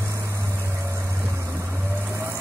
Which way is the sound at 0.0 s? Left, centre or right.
Right.